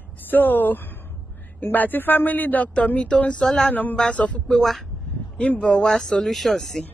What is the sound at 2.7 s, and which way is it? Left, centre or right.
Speech, left.